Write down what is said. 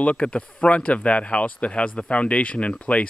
Look at the front of that house that has the foundation in place.